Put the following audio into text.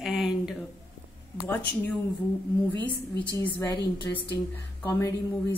And watch new movies, which is very interesting, comedy movies.